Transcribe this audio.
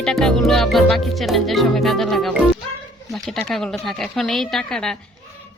টাকাগুলো আবার বাকি চ্যালেঞ্জের সময় কাজে লাগাবো, বাকি টাকাগুলো থাকে। এখন এই টাকাটা।